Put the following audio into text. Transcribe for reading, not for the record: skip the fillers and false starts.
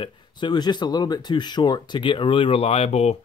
So it was just a little bit too short to get a really reliable